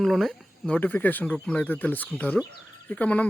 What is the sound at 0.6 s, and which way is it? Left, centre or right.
Speech, left.